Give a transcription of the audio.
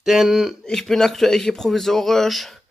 Denn ich bin aktuell hier provisorisch.